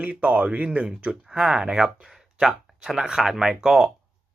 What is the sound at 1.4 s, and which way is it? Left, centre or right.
A man's voice, centre.